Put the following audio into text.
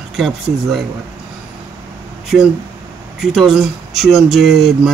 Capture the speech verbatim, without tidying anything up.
Caps is like what? three thousand three hundred.